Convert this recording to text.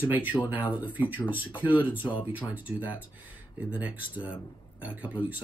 To make sure now that the future is secured, and so I'll be trying to do that in the next couple of weeks.